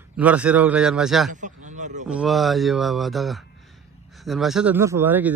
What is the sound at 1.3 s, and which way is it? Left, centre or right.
Speech, right.